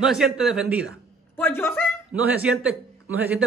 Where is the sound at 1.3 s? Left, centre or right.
Centre.